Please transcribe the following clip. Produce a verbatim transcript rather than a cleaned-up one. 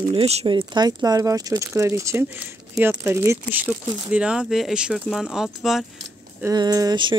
Şöyle taytlar var çocuklar için. Fiyatları yetmiş dokuz lira ve eşortman alt var. Ee, şöyle.